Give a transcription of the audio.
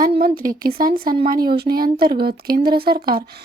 प्रधानमंत्री किसान सन्मान योजनेअंतर्गत केंद्र सरकार.